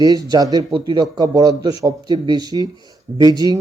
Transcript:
দেশ যাদের প্রতিরক্ষা বরাদ্দ সবচেয়ে বেশি বেজিং।